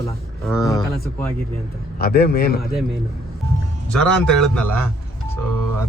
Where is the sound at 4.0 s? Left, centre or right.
Centre.